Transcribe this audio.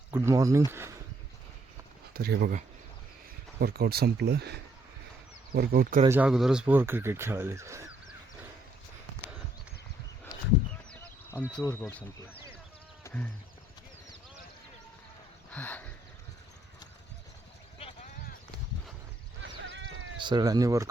Good morning. तर हे बघा, वर्कआउट संपलं. वर्कआउट करायच्या अगोदरच पोर क्रिकेट खेळायले. आमचं वर्कआउट संपलं. सगळ्यांनी वर्क.